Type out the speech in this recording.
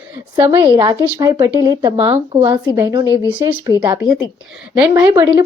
સમયે રાકેશભાઈ પટેલે તમામ કુવાસી બહેનોને વિશેષ ભેટ આપી હતી. નયનભાઈ પટેલે.